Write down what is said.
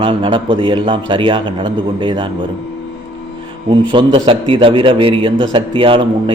ஆனால் நடப்பது எல்லாம் சரியாக நடந்து கொண்டேதான் வரும். உன் சொந்த சக்தி தவிர வேறு எந்த சக்தியாலும் உன்னை